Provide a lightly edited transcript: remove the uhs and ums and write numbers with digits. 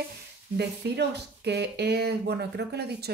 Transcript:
Deciros que es, bueno, creo que lo he dicho.